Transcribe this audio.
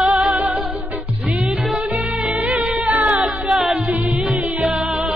Lindungi akan dia.